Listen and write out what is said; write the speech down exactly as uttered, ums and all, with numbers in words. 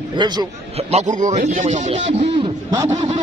Reso Makur Goro ki jama yom ya.